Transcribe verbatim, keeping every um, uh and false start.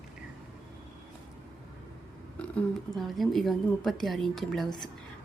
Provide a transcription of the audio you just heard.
அதாவது இது வந்து முப்பத்தி ஆறு இன்ச்சு ப்ளவுஸ்.